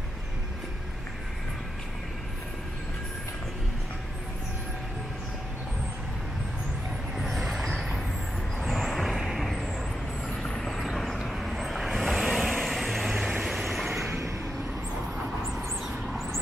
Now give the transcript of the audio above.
(no speech)